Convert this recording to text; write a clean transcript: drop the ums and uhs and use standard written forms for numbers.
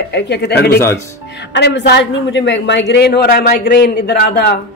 क्या कहते हैं, मसाज। अरे मसाज नहीं, मुझे माइग्रेन हो रहा है, माइग्रेन इधर आधा।